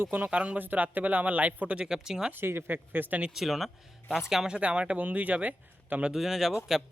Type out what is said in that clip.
কোনো কারণবশত রাত্রেবেলা আমার লাইভ ফটো যে ক্যাপচিং হয় সেই ফেসটা নিচ্ছিল না। তো আজকে আমার সাথে আমার একটা বন্ধুই যাবে, তো আমরা দুজনে যাবো।